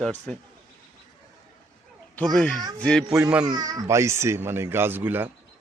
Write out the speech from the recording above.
আসছে। তবে যে পরিমাণ বাইছে মানে গাছগুলা।